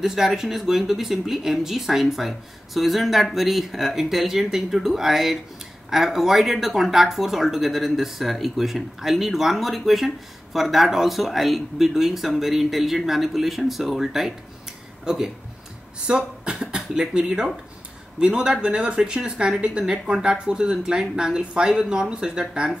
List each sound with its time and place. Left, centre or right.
0.0 s speech: centre